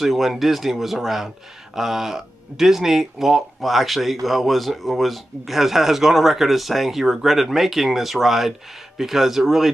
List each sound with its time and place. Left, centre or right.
0.0 s speech: centre